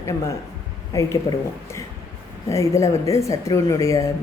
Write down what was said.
நம்ம அழிக்கப்படுவோம். இதில் வந்து சத்ருவனுடைய.